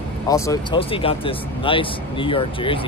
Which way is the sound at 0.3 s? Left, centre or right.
Centre.